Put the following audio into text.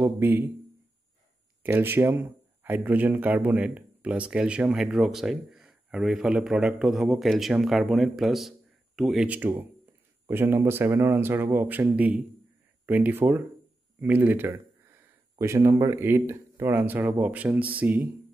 B, calcium hydrogen carbonate plus calcium hydroxide, আৰু এইফালে প্ৰডাক্টত হ'ব calcium carbonate plus 2 H2O। Question number 7ৰ answer হ'ব option D, 24 millilitre. Question number 8ৰ answer হ'ব option C.